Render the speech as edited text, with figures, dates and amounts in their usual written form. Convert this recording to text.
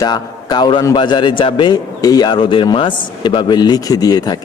তা কারওয়ান বাজারে যাবে এই আড়তের মাছ, এভাবে লিখে দিয়ে থাকে।